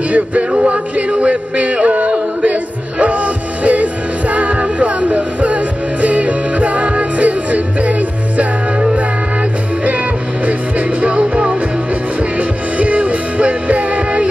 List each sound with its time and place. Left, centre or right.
0.1 s music: right